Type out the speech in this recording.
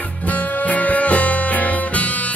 (no speech)